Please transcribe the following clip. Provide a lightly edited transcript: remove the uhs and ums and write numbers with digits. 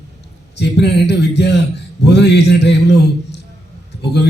చెప్పిన అంటే విద్యా బోధన చేసిన టైంలో ఒక.